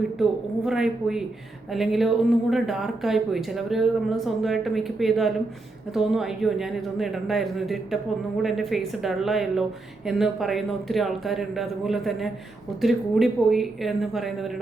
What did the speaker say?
ഇട്ടു, ഓവറായി പോയി, അല്ലെങ്കിൽ ഒന്നും കൂടെ ഡാർക്കായി പോയി. ചിലവർ നമ്മൾ സ്വന്തമായിട്ട് മേക്കപ്പ് ചെയ്താലും തോന്നും, അയ്യോ ഞാനിതൊന്നും ഇടണ്ടായിരുന്നു, ഇത് ഇട്ടപ്പോൾ ഒന്നും കൂടെ എന്റെ ഫേസ് ഡള്ളായല്ലോ എന്ന് പറയുന്ന ഒത്തിരി ആൾക്കാരുണ്ട്. അതുപോലെ തന്നെ ഒത്തിരി കൂടിപ്പോയി എന്ന് പറയുന്നവരുണ്ട്.